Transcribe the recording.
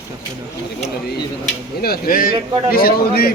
এই।